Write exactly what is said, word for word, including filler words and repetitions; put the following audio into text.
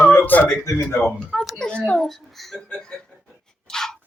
Yok ha, beklemeyin devamını. Arkadaşlar.